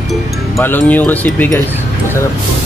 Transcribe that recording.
Follow niyo yung recipe guys. Masarap.